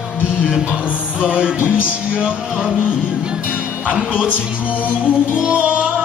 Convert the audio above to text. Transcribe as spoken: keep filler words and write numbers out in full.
你的目屎为啥物？等无一句我。